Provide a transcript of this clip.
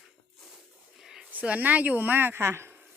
สวนน่าอยู่มากค่ะ